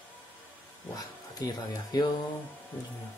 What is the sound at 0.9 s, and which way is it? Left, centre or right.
Speech, left.